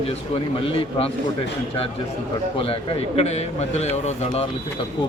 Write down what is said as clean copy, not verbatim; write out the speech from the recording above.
చేసుకొని మళ్ళీ transportation charges తట్టుకోలేక ఇక్కడే మధ్యలో ఎవరో దళారులకి తక్కువ.